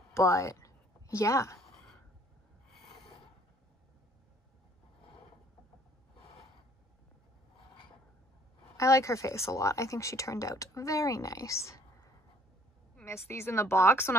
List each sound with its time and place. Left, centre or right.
0.1 s a woman's voice: left
8.7 s speech: left
13.0 s a woman's voice: left